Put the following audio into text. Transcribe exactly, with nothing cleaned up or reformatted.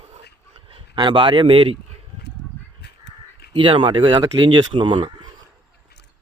ఆయన భార్య మేరీ. ఇదనమాట. ఇగో ఇదంతా క్లీన్ చేసుకున్నాం మొన్న.